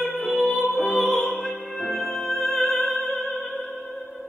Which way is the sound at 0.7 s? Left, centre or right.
Left.